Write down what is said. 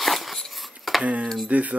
And these